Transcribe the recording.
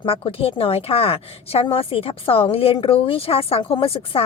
มัคคุเทศก์น้อยค่ะ ชั้นม.4/2 เรียนรู้วิชาสังคมศึกษา